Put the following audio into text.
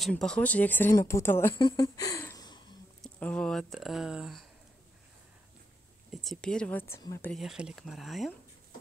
Очень похожи, я их все время путала. Вот. И теперь вот мы приехали к Марае.